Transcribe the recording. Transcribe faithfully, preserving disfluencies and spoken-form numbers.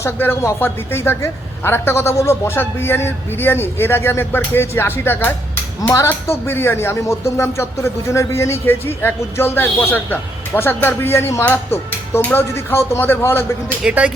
বসাকদা এরকম অফার দিতেই থাকে। আর একটা কথা বলবো, বসাক বিরিয়ানির বিরিয়ানি এর আগে আমি একবার খেয়েছি আশি টাকায়, মারাত্মক বিরিয়ানি। আমি মধ্যমগ্রাম চত্বরে দুজনের বিরিয়ানি খেয়েছি, এক উজ্জ্বলদা এক বসাকদা। বসাকদার বিরিয়ানি মারাত্মক, তোমরাও যদি খাও তোমাদের ভালো লাগবে। কিন্তু এটাই।